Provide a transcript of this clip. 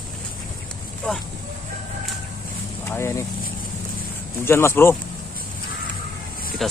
Wah, bahaya nih. Hujan Mas Bro. Kita